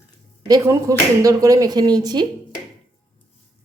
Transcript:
দেখুন, খুব সুন্দর করে মেখে নিয়েছি।